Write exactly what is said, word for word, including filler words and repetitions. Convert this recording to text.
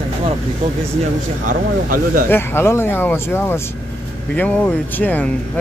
ما ربي كو بزنی گوشی حرام یا حلال؟ اه حلال این عواش عواش. بگم او چی.